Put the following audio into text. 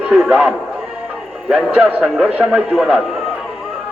श्री राम यांच्या संघर्षमय जीवनात.